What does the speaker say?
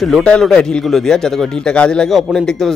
লোটায় লোটায় ঢিলগুলো দেওয়া, যাতে করে ঢিলটা কাজে লাগে। অপোনেন্ট দেখতে।